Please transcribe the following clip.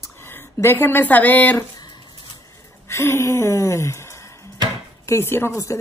Déjenme saber qué hicieron ustedes.